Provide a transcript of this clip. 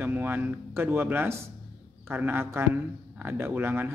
Pertemuan ke-12 karena akan ada ulangan.